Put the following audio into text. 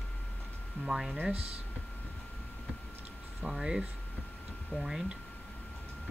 Minus 5.